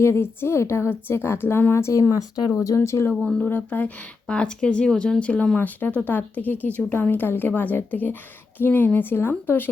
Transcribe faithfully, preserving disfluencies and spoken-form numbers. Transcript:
দিচ্ছি। এটা হচ্ছে কাতলা মাছ। এই মাছটার ওজন ছিল বন্ধুরা প্রায় পাঁচ কেজি ওজন ছিল মাছটা। তো তার থেকে কিছুটা আমি কালকে বাজার থেকে কিনে এনেছিলাম। তো।